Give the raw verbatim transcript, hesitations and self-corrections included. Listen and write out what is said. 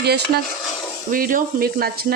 చేసిన వీడియో మీకు నచ్చిన.